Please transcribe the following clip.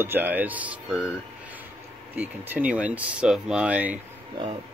Apologize for the continuance of my